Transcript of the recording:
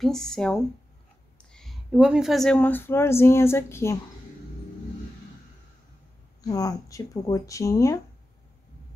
Pincel. Eu vou vir fazer umas florzinhas aqui. Ó, tipo gotinha.